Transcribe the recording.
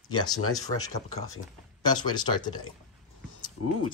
Yes, a nice fresh cup of coffee. Best way to start the day. Ooh,